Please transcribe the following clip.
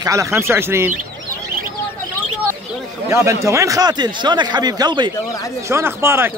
على 25. يابا انت وين خاتل؟ شلونك حبيب قلبي؟ شلون أخبارك؟